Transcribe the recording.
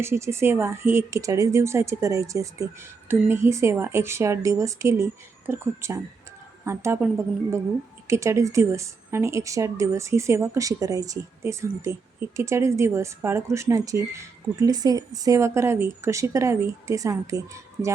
एकादशीची सेवा ही 41 दिवसाची करायची असते. तुम्ही ही सेवा 108 दिवस केली तर खूप छान. आता आपण बघू 41 दिवस आणि 108 दिवस ही सेवा कशी करायची ते सांगते. 41 दिवस बाळकृष्णाची कुठली सेवा करावी, कशी करावी ते सांगते. ज्या.